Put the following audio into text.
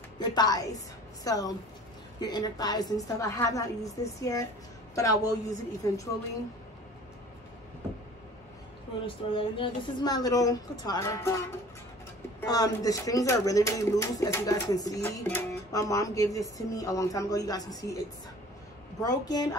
Your thighs. So your inner thighs and stuff. I have not used this yet, but I will use it eventually. We're gonna store that in there. This is my little guitar. The strings are really, really loose, as you guys can see. My mom gave this to me a long time ago. You guys can see it's broken.